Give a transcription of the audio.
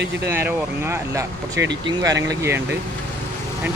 കഴിച്ചിട്ട് നേരെ ഉറങ്ങുക അല്ല, കുറച്ച് എഡിറ്റിങ് കാര്യങ്ങളൊക്കെ ചെയ്യാനുണ്ട്. എന്നിട്ട്.